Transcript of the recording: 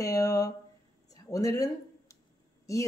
자, 오늘은 이